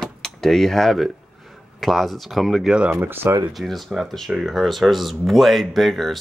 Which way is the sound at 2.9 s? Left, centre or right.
Right.